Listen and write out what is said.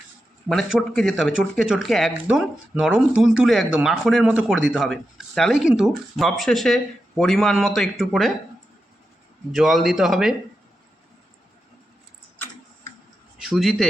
মানে চটকে যেতে হবে, চটকে চটকে একদম নরম তুলতুলে একদম মাখনের মতো করে দিতে হবে। তাহলেই কিন্তু সবশেষে পরিমাণ মতো একটু করে জল দিতে হবে সুজিতে।